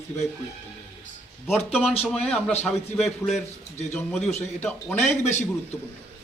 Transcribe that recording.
সাবিত্রীবাই ফুলে। বর্তমান সময়ে আমরা সাবিত্রীবাই ফুলের যে জন্মদিবস, এটা অনেক বেশি গুরুত্বপূর্ণ।